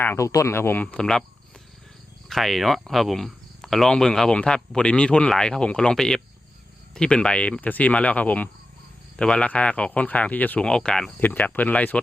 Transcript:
างทุกต้นครับผมสำหรับ ไข่เนาะครับผมก็ลองเบิ่งครับผมถ้าบ่ได้มีทุนหลายครับผมก็ลองไป F ที่เป็นใบจะซี่มาแล้วครับผม แต่ว่าราคาก็ค่อนข้างที่จะสูงเอาการเห็นจากเพิ่นไล่สด